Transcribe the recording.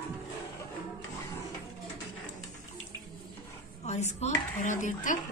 और इसको थोड़ा देर तक।